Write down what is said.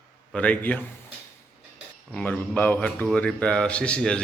ભરાઈ ગયો. અમારે બાવ હાટું વરી સીસી.